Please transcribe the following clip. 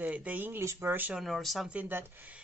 the English version or something that.